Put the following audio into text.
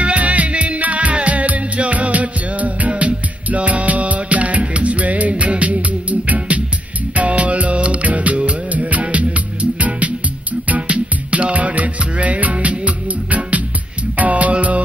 Rainy night in Georgia, Lord, like it's raining all over the world. Lord, it's raining all over.